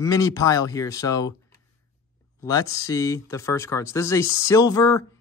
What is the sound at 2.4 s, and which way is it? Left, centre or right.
Speech, centre.